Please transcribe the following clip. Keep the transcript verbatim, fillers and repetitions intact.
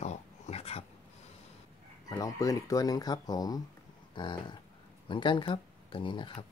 ออกนะครับ มาลองปืนอีกตัวหนึ่งครับผมอ่าเหมือนกันครับตัวนี้นะครับ